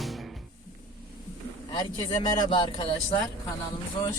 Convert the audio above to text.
Herkese merhaba arkadaşlar. Kanalımıza hoş